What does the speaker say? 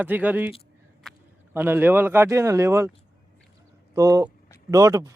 કરી અને લેવલ કાઢીએ ને લેવલ તો 1.5.